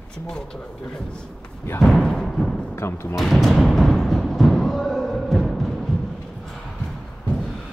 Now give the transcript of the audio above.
Tomorrow try with your hands. Yeah. Come tomorrow.